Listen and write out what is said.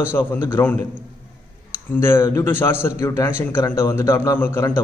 Of வந்து ground. இந்த due to short circuit transient கரண்ட்டை வந்துட்டு அப்நார்மல் கரண்ட்டை.